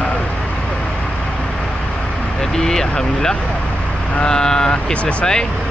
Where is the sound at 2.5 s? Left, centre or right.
Centre.